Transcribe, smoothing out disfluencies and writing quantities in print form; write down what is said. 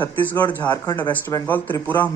Chhattisgarh, Jharkhand, West Bengal, Tripura,